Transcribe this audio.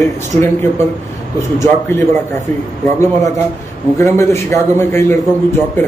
Student के ऊपर, तो उसको जॉब के लिए बड़ा काफ़ी प्रॉब्लम हो रहा था। मुकरम भाई तो शिकागो में कई लड़कों को जॉब पे।